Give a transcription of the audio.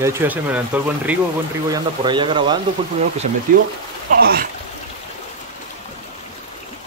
De hecho ya se me levantó el buen Rigo ya anda por allá grabando, fue el primero que se metió. ¡Ah!